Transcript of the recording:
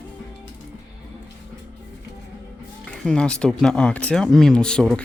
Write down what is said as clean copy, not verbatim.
Наступна акція мінус 40.